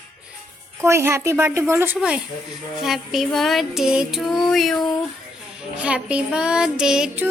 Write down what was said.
কই, happy birthday বলো সবাই। Happy birthday to you, happy birthday to.